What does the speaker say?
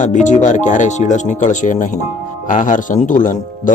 બીજી વાર ક્યારેય સીળસ નીકળશે નહીં. આહાર સંતુલન.